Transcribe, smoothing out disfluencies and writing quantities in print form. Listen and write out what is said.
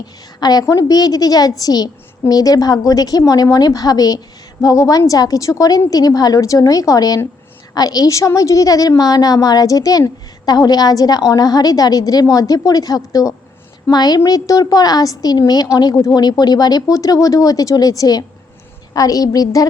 আর এখন বিয়ে দিতে যাচ্ছি। মেয়েদের ভাগ্য দেখে মনে মনে ভাবে, ভগবান যা কিছু করেন তিনি ভালোর জন্যই করেন। আর এই সময় যদি তাদের মা না মারা যেতেন, তাহলে আজ এরা অনাহারে দারিদ্র্যের মধ্যে পড়ে থাকতো। মায়ের মৃত্যুর পর আজ তিন মেয়ে অনেক ধনী পরিবারে পুত্রবধূ হতে চলেছে। আর এই বৃদ্ধার।